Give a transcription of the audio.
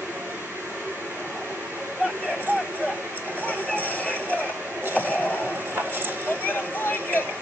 Goddamn half track! Put that shit down! I'm gonna break it!